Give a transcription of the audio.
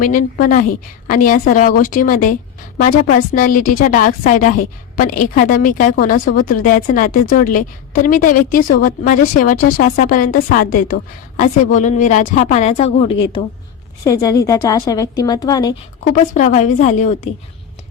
Dominant पण आहे आणि या सर्व गोष्टीमध्ये माझ्या पर्सनॅलिटीच्या डार्क साईड आहे. पण एखादं मी काय कोणासोबत हृदयाचे नाते जोडले तर मी त्या व्यक्तीसोबत माझ्या शेवटच्या श्वासापर्यंत साथ देतो, असे बोलून विराज हा पाण्याचा घोट घेतो. सेजल ही त्याच्या अशा व्यक्तिमत्वाने खूपच प्रभावी झाली होती.